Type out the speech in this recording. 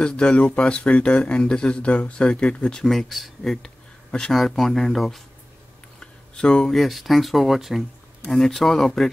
This is the low pass filter and this is the circuit which makes it a sharp on and off. So yes, thanks for watching, and it's all operated.